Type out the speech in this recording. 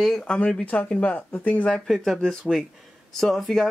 Today I'm going to be talking about the things I picked up this week. So if you guys